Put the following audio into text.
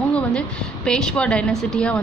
அவங்க வந்து பேஷ்வா டைனசிட்டியாக.